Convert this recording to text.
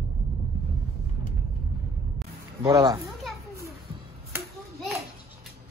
Bora lá. Não quer filmar. Ver.